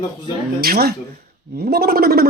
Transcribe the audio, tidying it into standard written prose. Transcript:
Kuzenlikten çıkıyorum.